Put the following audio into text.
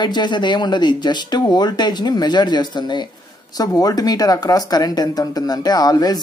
చేసేది ఏముండదు, జస్ట్ వోల్టేజ్ని మెజర్ చేస్తుంది. So volt meter across current ఎంత ఉంటుందంటే ఆల్వేస్.